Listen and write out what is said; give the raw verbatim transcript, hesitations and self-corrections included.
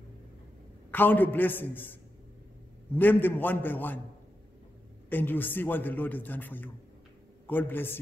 Count your blessings, name them one by one, and you'll see what the Lord has done for you. God bless you.